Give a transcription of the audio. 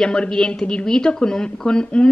Ammorbidente diluito con un